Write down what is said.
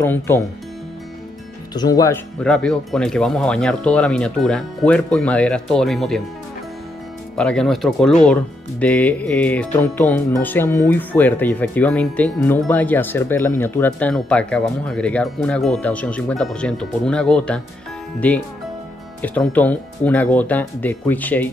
Strong Tone. Esto es un wash muy rápido con el que vamos a bañar toda la miniatura, cuerpo y maderas todo al mismo tiempo. Para que nuestro color de Strong Tone no sea muy fuerte y efectivamente no vaya a hacer ver la miniatura tan opaca, vamos a agregar una gota, o sea un 50% por una gota de Strong Tone, una gota de Quick Shade.